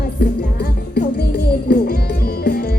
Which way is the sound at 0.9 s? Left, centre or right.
Left.